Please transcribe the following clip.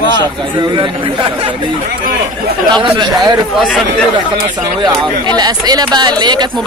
إحنا شغالين، إحنا مش شغالين. طب أنا مش عارف أصلا إيه اللي دخلنا ثانوية عامة. الأسئلة بقى اللي هي كانت.